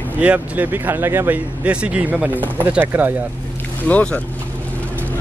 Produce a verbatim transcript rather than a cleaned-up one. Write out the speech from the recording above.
ये अब जलेबी खाने लगे हैं भाई, देसी घी में बनी हुई। इधर चेक करा यार। लो सर।